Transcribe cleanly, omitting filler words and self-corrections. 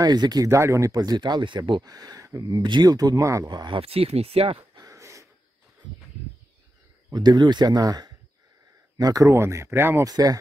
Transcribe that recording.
З яких далі вони позліталися, бо бджіл тут мало. А в цих місцях, от дивлюся на крони, прямо все.